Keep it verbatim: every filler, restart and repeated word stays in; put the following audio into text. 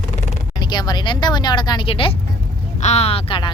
കാണിക്കാൻ പറയുന്നത് എന്താ മുന്നേ അവിടെ കാണിക്കണ്ടേ? ആ കട.